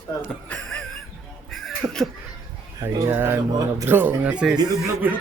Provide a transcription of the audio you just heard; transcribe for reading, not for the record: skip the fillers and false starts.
Ayan mga bro, mga sis.